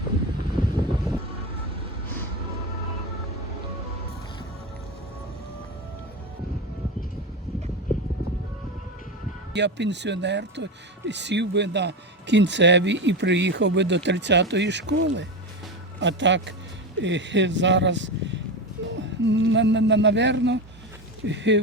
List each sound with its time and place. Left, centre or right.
0.6 s vehicle: centre
9.5 s speech: right